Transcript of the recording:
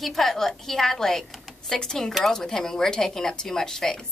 He had like 16 girls with him, and we're taking up too much space.